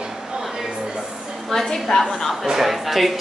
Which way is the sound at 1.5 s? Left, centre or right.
Centre.